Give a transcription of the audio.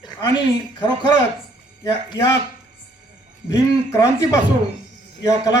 आणि खरोखरच या भीम क्रांतीपासून या कला.